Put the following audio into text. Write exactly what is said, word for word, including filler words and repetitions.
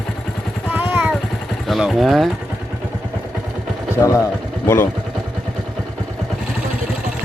চালাও। হ্যাঁ, চালাও। বলো।